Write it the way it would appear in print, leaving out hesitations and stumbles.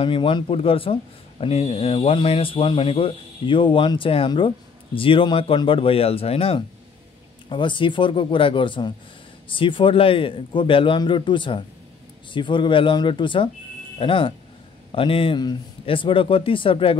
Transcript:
हामी 1 पुट गर्छौँ अनि 1 माइनस 1 भनेको यो 1 चाहिँ हाम्रो 0मा कन्भर्ट भइहाल्छ, हैन। अब C4 को कुरा गर्छौँ। C4 को भ्यालु हाम्रो 2 छ, C4 को भ्यालु हाम्रो 2 छ, हैन। अनि यसबाट कति सब्ट्र्याक्ट।